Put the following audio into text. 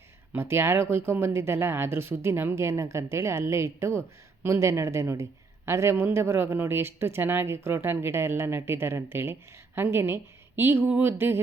ಮತ್ತು ಯಾರೋ ಕೊಯ್ಕೊಂಬಂದಿದ್ದಲ್ಲ, ಅದ್ರ ಸುದ್ದಿ ನಮಗೆ ಏನಕ್ಕಂತೇಳಿ ಅಲ್ಲೇ ಇಟ್ಟು ಮುಂದೆ ನಡೆದೆ ನೋಡಿ. ಆದರೆ ಮುಂದೆ ಬರುವಾಗ ನೋಡಿ ಎಷ್ಟು ಚೆನ್ನಾಗಿ ಕ್ರೋಟಾನ್ ಗಿಡ ಎಲ್ಲ ನಟ್ಟಿದ್ದಾರೆ ಅಂತೇಳಿ. ಹಾಗೆಯೇ ಈ ಹೂವದ್ದು.